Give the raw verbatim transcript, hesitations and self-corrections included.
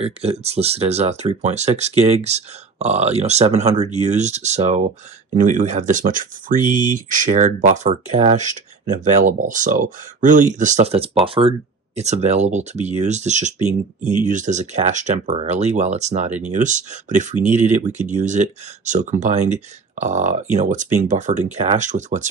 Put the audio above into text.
It's listed as uh, three point six gigs, uh, you know, seven hundred used. So, and we, we have this much free shared buffer cached and available. So really the stuff that's buffered, it's available to be used. It's just being used as a cache temporarily while it's not in use. But if we needed it, we could use it. So combined, uh, you know, what's being buffered and cached with what's